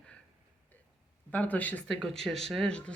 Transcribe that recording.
Bardzo się z tego cieszę, że